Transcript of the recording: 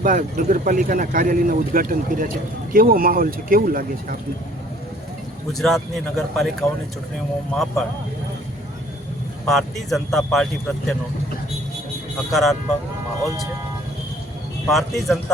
નગરપાલિકાના કાર્યાલયના ઉદ્ઘાટન કર્યા છે, કેવો માહોલ છે, કેવું લાગે છે આપને? ગુજરાતની નગરપાલિકાઓની ચૂંટણીઓમાં પણ ભારતીય જનતા પાર્ટી પ્રત્યેનો હકારાત્મક માહોલ છે. ભારતીય જનતા